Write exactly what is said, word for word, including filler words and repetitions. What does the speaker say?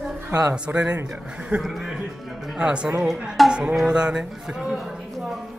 ああ、それね、みたいな。ああ、その、そのオーダーね。